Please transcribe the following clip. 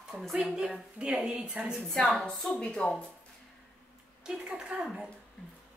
Come Quindi sempre. Direi di iniziare Iniziamo subito. Kit Kat Caramel.